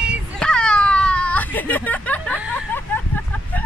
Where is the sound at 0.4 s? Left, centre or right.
Centre.